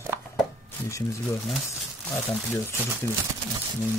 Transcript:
İşimizi görmez. Zaten biliyoruz, çocuk biliyoruz. Neyin.